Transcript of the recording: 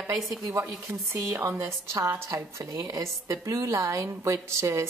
Basically what you can see on this chart, hopefully, is the blue line, which is